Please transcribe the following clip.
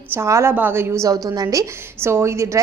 చాలా బాగా యూజ్ అవుతుందండి. సో ఇది డ్రై